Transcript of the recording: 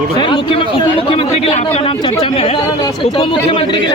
Sir, उप मुख्यमंत्री के लिए आपका नाम चर्चा में है. उप मुख्यमंत्री के लिए.